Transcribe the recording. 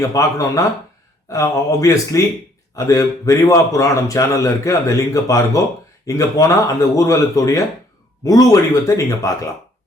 பார்க்கணுன்னா ஆப்வியஸ்லி அது பெரியவா புராணம் சேனலில் இருக்குது, அந்த லிங்கை பாருங்க. இங்கே போனால் அந்த ஊர்வலத்துடைய முழு வடிவத்தை நீங்கள் பார்க்கலாம்.